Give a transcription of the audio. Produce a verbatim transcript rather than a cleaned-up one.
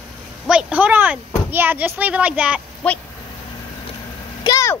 Wait, hold on. Yeah, just leave it like that. Wait. Go!